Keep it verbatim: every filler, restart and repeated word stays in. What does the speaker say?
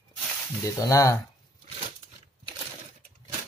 Dito na.